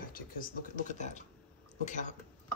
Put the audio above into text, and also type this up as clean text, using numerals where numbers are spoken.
Because look at that. Look how.